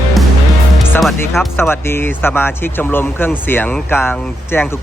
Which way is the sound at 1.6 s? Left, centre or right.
Left.